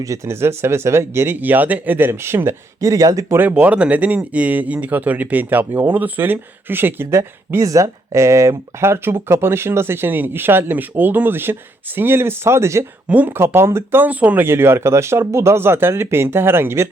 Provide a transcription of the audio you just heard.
Ücretinizi seve seve geri iade ederim. Şimdi geri geldik buraya. Bu arada neden indikatör repaint yapmıyor, onu da söyleyeyim. Şu şekilde bizler her çubuk kapanışında seçeneğini işaretlemiş olduğumuz için sinyalimiz sadece mum kapandıktan sonra geliyor arkadaşlar. Bu da zaten repaint'e herhangi bir